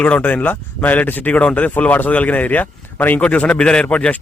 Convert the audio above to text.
కూడా ఉంటుంది ఇందులో. మన ఎలక్ట్రిసిటీ కూడా ఉంటుంది. ఫుల్ వాటర్ కలిగిన ఏరియా. మనం ఇంకోటి చూస్తుంటే బీదర్ ఎయిర్పోర్ట్ జస్ట్.